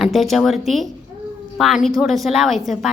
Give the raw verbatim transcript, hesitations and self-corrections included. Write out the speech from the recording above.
आणि त्याच्यावरती पाणी थोडंसं लावायचं.